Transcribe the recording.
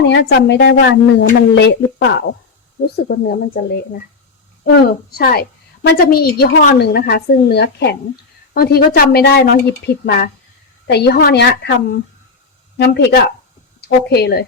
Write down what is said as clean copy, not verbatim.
นี้จำไม่ได้ว่าเนื้อมันเละหรือเปล่า รู้สึกว่าเนื้อมันจะเละนะ เออ ใช่ มันจะมีอีกยี่ห้อหนึ่งนะคะ ซึ่งเนื้อแข็ง บางทีก็จำไม่ได้เนาะหยิบผิดมา แต่ยี่ห้อเนี้ยทำน้ำพริกอะโอเคเลย